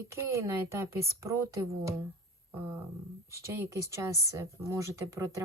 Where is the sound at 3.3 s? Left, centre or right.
Right.